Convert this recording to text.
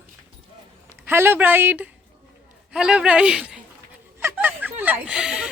Hello bride, hello bride.